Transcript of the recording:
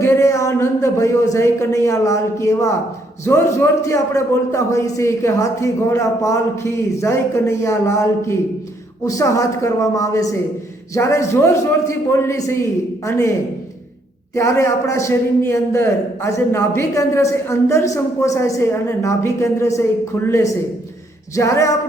ઘેરે આનંદ ભયો જય કનૈયા લાલ કી, એવા જોર જોરથી આપણે બોલતા હોઈએ છીએ કે હાથી ઘોડા પાલખી જય કનૈયા લાલ કી, ઉષા હાથ કરવામાં આવે છે. જ્યારે જોર જોરથી બોલીએ છીએ અને ત્યારે આપણા શરીરની અંદર આજે નાભી કેન્દ્ર છે અંદર સંકોચાય છે અને નાભી કેન્દ્ર છે એ ખુલ્લે છે. જ્યારે આપણે